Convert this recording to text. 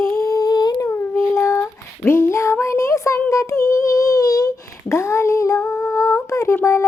నువ్విలా వెళ్ళావనే సంగతి గాలిలో పరిమళ.